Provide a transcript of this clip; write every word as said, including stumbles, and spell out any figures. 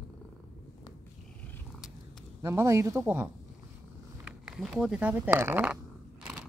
な、まだいるとご飯。向こうで食べたやろ。